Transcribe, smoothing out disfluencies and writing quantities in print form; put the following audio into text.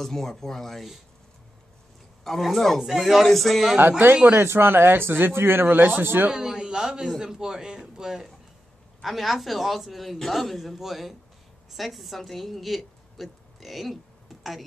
What's more important? Like, I don't know. What y'all they saying? I think what they're trying to ask is if you're in a relationship. Ultimately, love is important, but I mean, I feel ultimately love is important. Sex is something you can get with anybody.